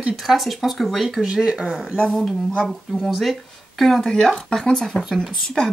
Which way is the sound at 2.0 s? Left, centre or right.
Centre.